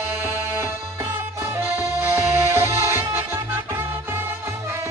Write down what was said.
(no speech)